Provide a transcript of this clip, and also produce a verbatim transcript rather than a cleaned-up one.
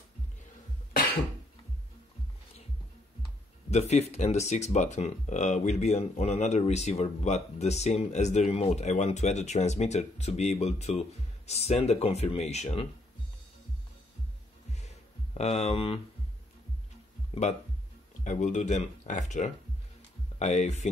The fifth and the sixth button uh, will be on, on another receiver, but the same as the remote. I want to add a transmitter to be able to send a confirmation. Um, but I will do them after I finish.